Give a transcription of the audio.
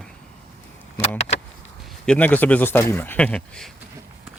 No. Jednego sobie zostawimy.